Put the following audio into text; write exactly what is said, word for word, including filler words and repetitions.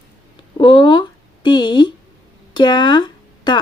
ಓ ತಿ ಕ್ಯ.